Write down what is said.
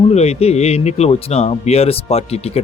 మామూలుగా అయితే ఏ ఎన్నికలు వచ్చినా BRS party ticket.